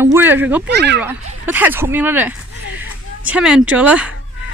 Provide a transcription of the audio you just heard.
我也是个布是吧？这太聪明了，这前面遮了。